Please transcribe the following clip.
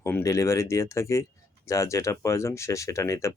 Home delivery দিয়ে থাকি। যার যেটা প্রয়োজন সে সেটা নিতে।